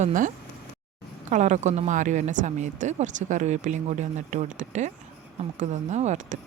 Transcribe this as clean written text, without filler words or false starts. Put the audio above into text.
ഒന്ന് കളറൊക്കെ ഒന്ന് മാറി വരുന്ന സമയത്ത് കുറച്ച് കറിവേപ്പിലയും കൂടി ഒന്ന് ഇട്ട് കൊടുത്തിട്ട് നമുക്കിതൊന്ന് വറുത്തിട്ട്.